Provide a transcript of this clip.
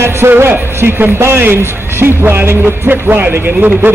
So well. She combines sheep riding with trick riding and a little bit.